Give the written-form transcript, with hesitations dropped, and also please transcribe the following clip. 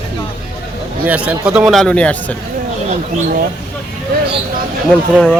নিয়ে আসছেন কত মন আলু নিয়ে আসছেন? মন 15।